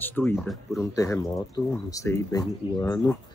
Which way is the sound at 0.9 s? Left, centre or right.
Centre.